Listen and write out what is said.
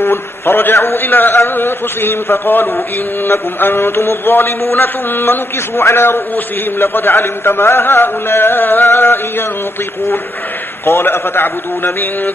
فرجعوا إلى أنفسهم فقالوا إنكم أنتم الظالمون. ثم نكسوا على رؤوسهم لقد علمت ما هؤلاء ينطقون. قال أفتعبدون من